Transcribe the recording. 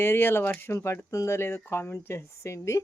ఏరియాలో వర్షం పడుతుందో లేదో కామెంట్ చేసేయండి.